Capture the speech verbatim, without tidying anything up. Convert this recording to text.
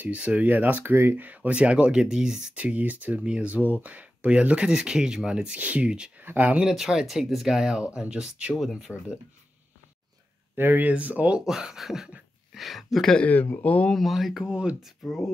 So yeah, that's great. Obviously, I gotta get these two used to me as well. But yeah, look at this cage, man. It's huge. Uh, I'm gonna try to take this guy out and just chill with him for a bit. There he is. Oh, look at him. Oh my God, bro.